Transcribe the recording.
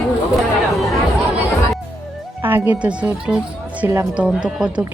আগে তো ছোট ছিলাম, তখন তো কত।